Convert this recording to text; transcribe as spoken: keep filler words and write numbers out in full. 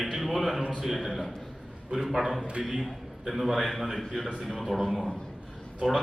Title പോലും announce ചെയ്തിട്ടില്ല. ഒരു പടം, ദിലീപ് എന്ന് പറയുന്ന വ്യക്തിയുടെ സിനിമ തുടങ്ങുവാണ്. തുടങ്ങ.